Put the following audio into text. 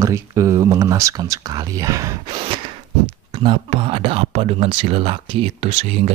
Mengenaskan sekali ya. Kenapa, ada apa dengan si lelaki itu sehingga